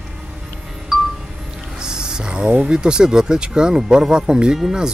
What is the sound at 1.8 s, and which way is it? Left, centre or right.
Music, centre.